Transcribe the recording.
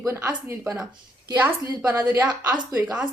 पण अश्लीलपणा की अश्लीलपणा जरी असतोय का?